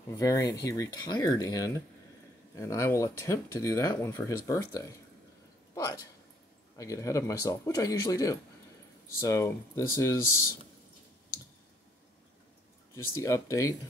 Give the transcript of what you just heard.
variant he retired in, and I will attempt to do that one for his birthday. But I get ahead of myself, which I usually do. So this is just the update.